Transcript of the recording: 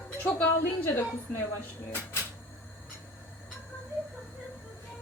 Çok ağlayınca da kusmaya başlıyor.